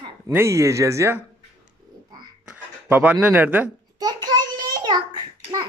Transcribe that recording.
Ne yiyeceğiz ya? Babaanne nerede? Tekeli yok.